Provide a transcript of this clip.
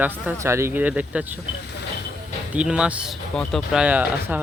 রাস্তা চারিদিকে দেখতে পাচ্ছ, 3 মাস মতো প্রায় আসা।